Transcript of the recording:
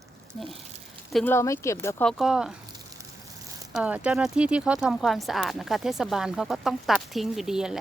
นี่ถึงเราไม่เก็บเดี๋ยวเขาก็ เจ้าหน้าที่ที่เขาทำความสะอาดนะคะ เทศบาลเขาก็ต้องตัดทิ้งอยู่ดีแหละ